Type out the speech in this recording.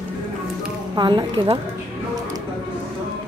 بعلق كده.